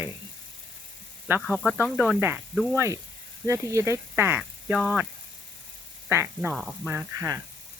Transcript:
แล้วเขาก็ต้องโดนแดดด้วย เพื่อที่จะได้แตกยอด แตกหน่อออกมาค่ะ